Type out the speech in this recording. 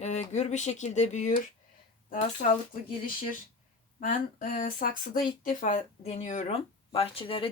Gür bir şekilde büyür. Daha sağlıklı gelişir. Ben saksıda ilk defa deniyorum. Bahçelere.